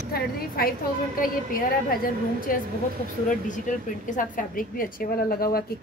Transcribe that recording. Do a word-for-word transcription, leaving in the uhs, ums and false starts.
Thirty five thousand का ये pair है भाईजान। रूम चेयर्स बहुत खूबसूरत डिजिटल प्रिंट के साथ, फैब्रिक भी अच्छे वाला लगा हुआ है।